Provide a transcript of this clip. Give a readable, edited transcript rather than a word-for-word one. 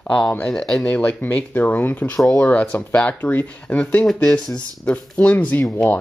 And they like make their own controller at some factory. And the thing with this is they're flimsy.